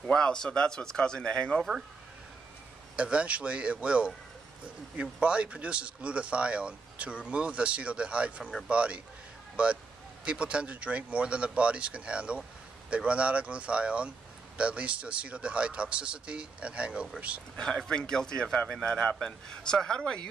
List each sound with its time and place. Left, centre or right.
0.0 s speech: centre
1.6 s speech: centre
3.0 s speech: centre
17.6 s speech: centre